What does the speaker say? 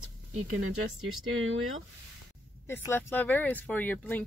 You can adjust your steering wheel. This left lever is for your blink.